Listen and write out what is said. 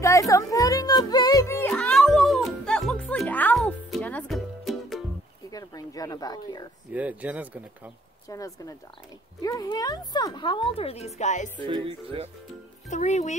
Guys, I'm petting a baby owl! That looks like Alf. Jenna's gonna... You gotta bring Jenna back here. Yeah, Jenna's gonna come. Jenna's gonna die. You're handsome. How old are these guys? 3 weeks, yeah. 3 weeks?